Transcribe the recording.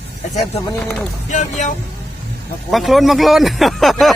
ไอ้แซมเธอมานี่นี่ เดียวเดียว บังโคลนบังโคลน